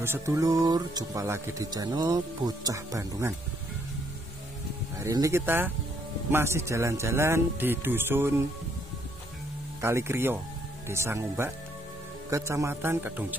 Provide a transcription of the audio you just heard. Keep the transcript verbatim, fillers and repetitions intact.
Sedulur, jumpa lagi di channel Bocah Bandungan. Hari ini kita masih jalan-jalan di Dusun Kalikriyo, Desa Ngombak, Kecamatan Kedung.